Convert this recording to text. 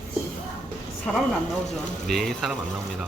사람은 안 나오죠. 네, 사람 안 나옵니다.